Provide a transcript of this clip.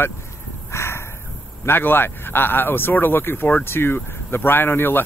Not gonna lie, I was sort of looking forward to the Brian O'Neill left.